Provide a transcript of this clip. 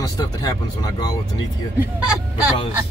Stuff that happens when I go out with Tanithia, because